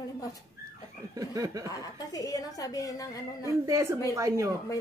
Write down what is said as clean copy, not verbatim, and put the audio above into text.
Kasi iyan ang sabi ng ano na. Hindi, subukan nyo. May